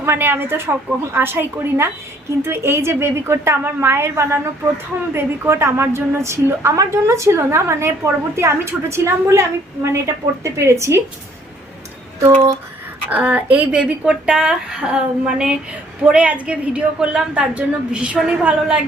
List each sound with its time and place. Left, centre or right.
0.0 s a woman's voice: right
12.2 s a woman's voice: right
13.1 s a woman's voice: right